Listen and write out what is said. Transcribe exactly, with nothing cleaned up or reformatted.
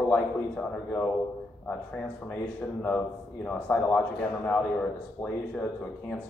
Likely to undergo uh, transformation of, you know, a cytologic abnormality or a dysplasia to a cancer.